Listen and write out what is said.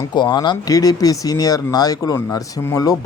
అంకు Anand, TDP senior నాయకులు నరసింహులు.